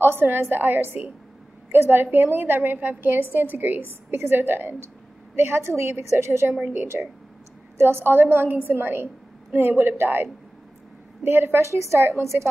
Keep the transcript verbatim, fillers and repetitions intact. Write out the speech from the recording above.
Also known as the I R C. It was about a family that ran from Afghanistan to Greece because they were threatened. They had to leave because their children were in danger. They lost all their belongings and money, and they would have died. They had a fresh new start once they found